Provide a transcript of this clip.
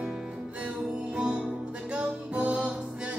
De humo de campos de.